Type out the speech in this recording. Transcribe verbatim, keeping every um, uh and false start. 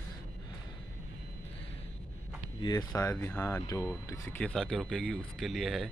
ये शायद यहाँ जो ऋषिकेश आके रुकेगी उसके लिए है।